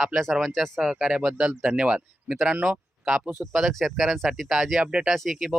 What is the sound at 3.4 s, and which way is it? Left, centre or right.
Speech, right.